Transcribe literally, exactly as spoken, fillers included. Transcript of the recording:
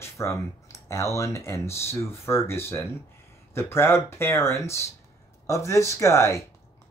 From Alan and Sue Ferguson, the proud parents of this guy.